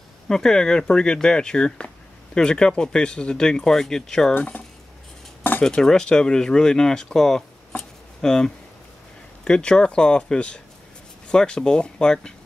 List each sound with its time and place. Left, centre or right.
0.3 s speech: centre
5.6 s speech: centre
7.7 s a sound: centre
9.4 s speech: centre